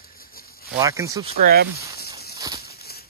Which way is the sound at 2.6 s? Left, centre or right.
Left.